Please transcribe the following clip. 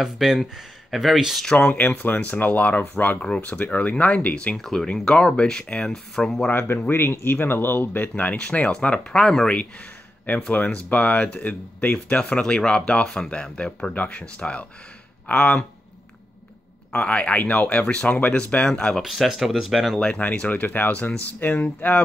Have been a very strong influence in a lot of rock groups of the early 90s, including Garbage, and from what I've been reading, even a little bit Nine Inch Nails. Not a primary influence, but they've definitely rubbed off on them, their production style. I know every song by this band. I've obsessed over this band in the late 90s, early 2000s, and